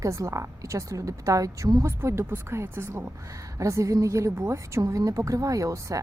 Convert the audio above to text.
Зла. І часто люди питають, чому Господь допускає це зло? Разве він не є любов? Чому він не покриває усе?